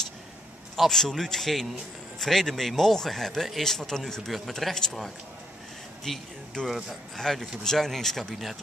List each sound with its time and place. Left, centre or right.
0.7 s speech: centre
6.0 s speech: centre